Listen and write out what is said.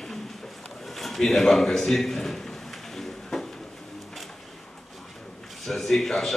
Bine v-am găsit! Să zic așa.